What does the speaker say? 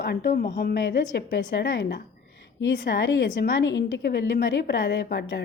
అంటూ మొహం మీదే చెప్పేశాడు ఆయన. ఈసారి యజమాని ఇంటికి వెళ్ళి మరీ ప్రాధేయపడ్డాడు.